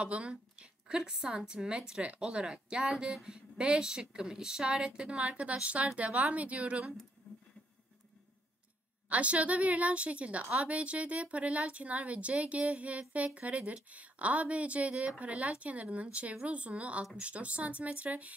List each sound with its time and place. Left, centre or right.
0.0 s a woman's voice: right
7.3 s a sound: left
9.1 s a woman's voice: right